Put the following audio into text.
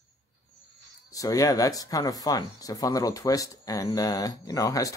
So yeah, that's kind of fun. It's a fun little twist, and you know, has